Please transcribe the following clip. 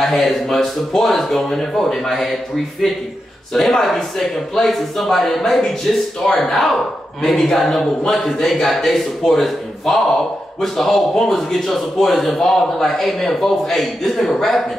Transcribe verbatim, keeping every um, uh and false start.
Had as much supporters go in and vote. They might have three fifty. So they might be second place, and somebody that may be just starting out maybe got number one because they got their supporters involved, which the whole point was to get your supporters involved and like, hey man, vote for, hey, this nigga rapping.